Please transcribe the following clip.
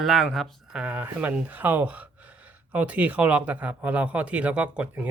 ล่างครับให้มันเข้าที่เข้าล็อกนะครับ พอเราเข้าที่แล้วก็กดอย่างนี้